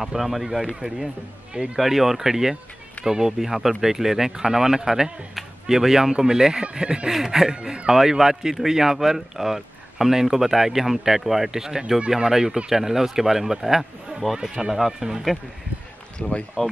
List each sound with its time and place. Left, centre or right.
0.0 s speech: centre
1.8 s speech: centre; by 7.1 s right
7.1 s speech: centre
16.2 s speech: left